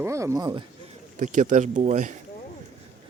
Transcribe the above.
Ну, але таке теж буває.